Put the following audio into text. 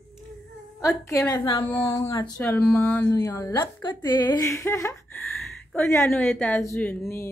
Ok mes amours, aktyèlman nou yon lòt kote. Kounye a nou Etazini.